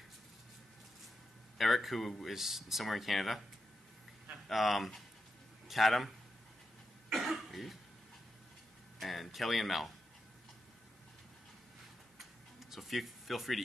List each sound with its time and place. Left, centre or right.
1.6 s speech: centre
4.5 s speech: centre
7.1 s cough: centre
9.0 s speech: centre
12.2 s tick-tock: centre